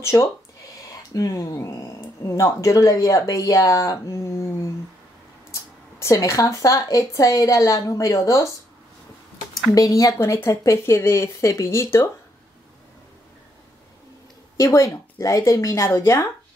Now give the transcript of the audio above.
No, yo no le veía semejanza. Esta era la número 2. Venía con esta especie de cepillito. Y bueno, la he terminado ya.